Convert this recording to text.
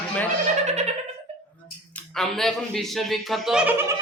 আমরা এখন বিশ্ববিখ্যাত।